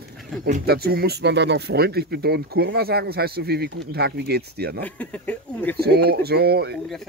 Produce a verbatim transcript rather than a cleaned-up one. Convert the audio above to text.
Und dazu muss man dann noch freundlich betont Kurwa sagen, das heißt so viel wie guten Tag, wie geht's dir? Ne? Ungefähr. So, so. Ungefähr.